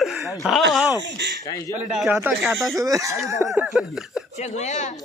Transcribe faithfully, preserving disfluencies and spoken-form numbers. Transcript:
हाँ हाँ क्या था क्या था सुबह?